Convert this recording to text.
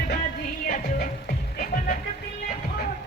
বাঁধিয়া জোট, কৃপানাথ দিলে ভোট।